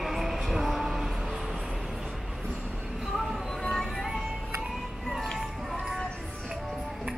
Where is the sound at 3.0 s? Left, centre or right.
Centre.